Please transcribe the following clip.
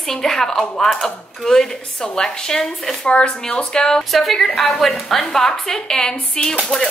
Seem to have a lot of good selections as far as meals go. So I figured I would unbox it and see what it